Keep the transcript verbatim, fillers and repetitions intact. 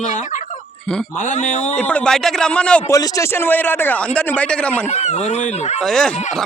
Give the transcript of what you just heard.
మళ్ళా మేము ఇప్పుడు బయటకు రమ్మన్నావు, పోలీస్ స్టేషన్ పోయిరాటగా, అందరిని బయటకు రమ్మను. ఎవరు పోయిల్లు? ఏ.